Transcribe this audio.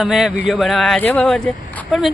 અમે વિડીયો બનાવવા આવ્યા છે, બરાબર છે. પણ.